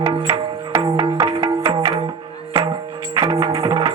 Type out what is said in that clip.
(no speech)